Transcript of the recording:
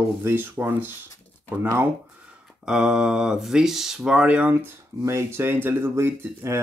These ones for now. This variant may change a little bit.